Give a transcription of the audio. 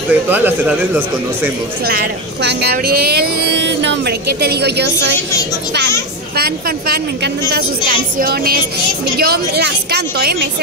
De todas las edades los conocemos. Claro, Juan Gabriel, no hombre, ¿qué te digo? Yo soy fan, fan, fan, fan, me encantan todas sus canciones. Yo las canto, me sé.